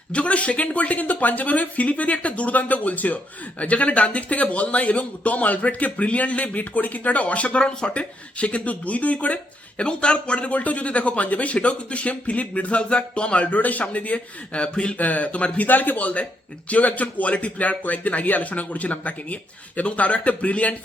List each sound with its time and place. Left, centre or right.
0.1 s speech: left
10.5 s speech: left
14.9 s speech: left
15.6 s a man's voice: left